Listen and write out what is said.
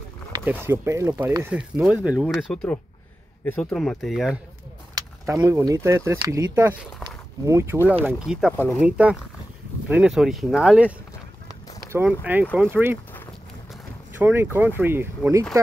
Terciopelo parece. No es velour, es otro material. Está muy bonita, de tres filitas. Muy chula, blanquita, palomita. Rines originales. Town and Country. Town and Country, bonita.